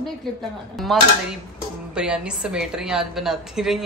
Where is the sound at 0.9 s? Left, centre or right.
Centre.